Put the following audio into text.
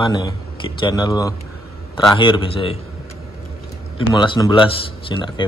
Mana channel terakhir biasanya 15 16 sing tak.